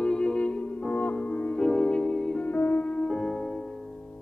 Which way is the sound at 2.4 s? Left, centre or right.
Left.